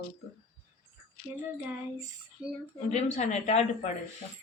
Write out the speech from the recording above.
Hello guys. ડ્રીમ્સાને ટાઢ પડે છે.